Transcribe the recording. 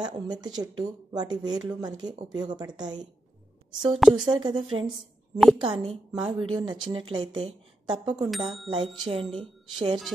ఉమ్మెత్త చెట్టు వాటి వేర్లు మనకి ఉపయోగపడతాయి. సో చూశారు కదా ఫ్రెండ్స్, మీకు కానీ మా వీడియో నచ్చినట్లయితే తప్పకుండా లైక్ చేయండి, షేర్ చేయండి.